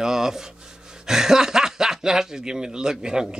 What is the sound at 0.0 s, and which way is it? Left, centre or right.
A man's voice, centre.